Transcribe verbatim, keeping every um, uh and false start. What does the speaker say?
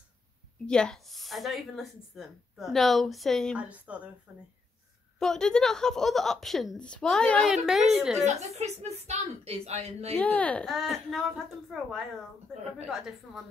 Yes. I don't even listen to them, but No, same. I just thought they were funny. But did they not have other options? Why Iron Yeah, the Maiden? Is that the Christmas stamp is Iron Maiden? Yeah. Uh, no, I've had them for a while. They've probably got a different one.